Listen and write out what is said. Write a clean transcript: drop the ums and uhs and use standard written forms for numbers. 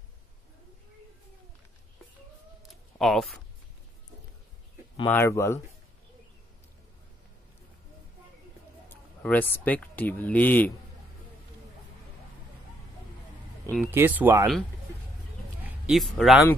of marble respectively. In case 1, if Ram